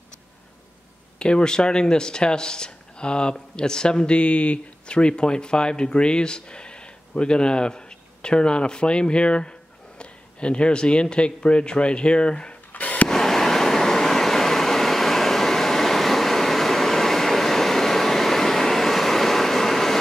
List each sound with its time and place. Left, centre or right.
1.2 s speech: centre
12.7 s a sound: left
13.1 s vehicle: centre